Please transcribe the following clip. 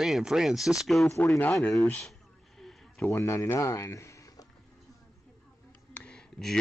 San Francisco 49ers to 199.